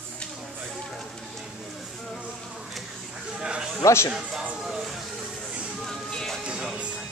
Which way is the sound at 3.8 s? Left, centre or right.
Left.